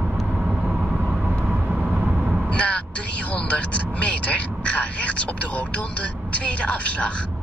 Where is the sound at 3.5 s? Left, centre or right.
Left.